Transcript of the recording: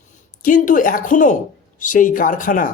কিন্তু এখনও সেই কারখানা।